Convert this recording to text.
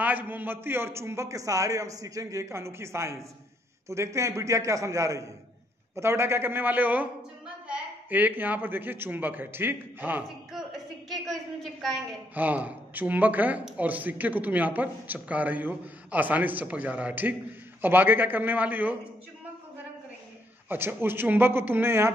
आज मोमबत्ती और चुंबक के सहारे हम सीखेंगे एक अनोखी साइंस। तो देखते हैं बिटिया क्या समझा रही है। बताओ बेटा क्या करने वाले हो? चुंबक है। एक यहाँ पर देखिए चुंबक है, ठीक। हाँ, सिक्के को इसमें चिपकाएंगे। हाँ, चुंबक है और सिक्के को तुम यहाँ पर चिपका रही हो, आसानी से चिपक जा रहा है, ठीक। अब आगे क्या करने वाली हो? इस चुंबक को गर्म करेंगे। अच्छा, उस चुंबक को तुमने यहाँ।